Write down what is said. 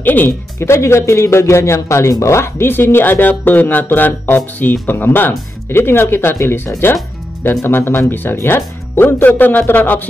Ini kita juga pilih bagian yang paling bawah. Di sini ada pengaturan opsi pengembang. Jadi tinggal kita pilih saja dan teman-teman bisa lihat untuk pengaturan opsi.